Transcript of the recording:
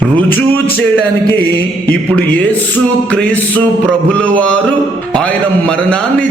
రుజువు చేయడానికి ఇప్పుడు యేసు క్రీస్తు ప్రభుల వారు ఆయన మరణాన్ని